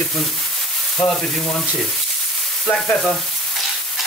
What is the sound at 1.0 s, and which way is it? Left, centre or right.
Frying, centre.